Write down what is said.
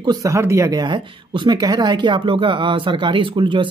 कुछ शहर दिया गया है, उसमें कह रहा है कि आप लोग का सरकारी स्कूल जो है।